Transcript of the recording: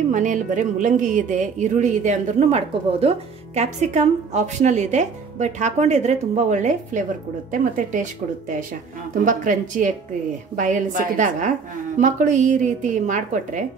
ಮನೆಯಲ್ಲಿ ಬರೀ ಮುಲಂಗಿ ಇದೆ, ಈರುಳ್ಳಿ ಇದೆ ಅಂದ್ರೂ ಮಾಡ್ಕೋಬಹುದು. ಕ್ಯಾಪ್ಸಿಕಮ್ ಆಪ್ಷನಲ್ ಇದೆ, ಬಟ್ ಹಾಕೊಂಡಿದ್ರೆ ತುಂಬ ಒಳ್ಳೆ ಫ್ಲೇವರ್ ಕೊಡುತ್ತೆ ಮತ್ತು ಟೇಸ್ಟ್ ಕೊಡುತ್ತೆ ಆಶಾ. ತುಂಬ ಕ್ರಂಚಿ ಬಾಯಲ್ಲಿ ಸಿಕ್ಕಿದಾಗ ಮಕ್ಕಳು ಈ ರೀತಿ ಮಾಡಿಕೊಟ್ರೆ.